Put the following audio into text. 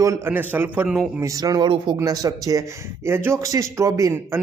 અને સલ્ફરનું મિશ્રણવાળું ફૂગનાશક છે. એઝોક્સીસ્ટ્રોબિન અને